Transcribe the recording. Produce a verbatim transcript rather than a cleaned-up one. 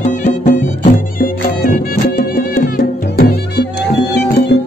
(no speech)